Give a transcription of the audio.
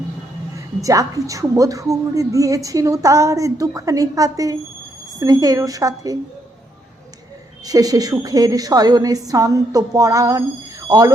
যা কিছু মধুর দিয়েছিল তার দুখানি হাতে স্নেহের সাথে। শেষে সুখের শয়নে শ্রান্ত পরাণ।